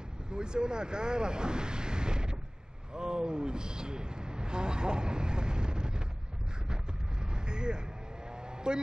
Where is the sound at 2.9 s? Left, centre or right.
Right.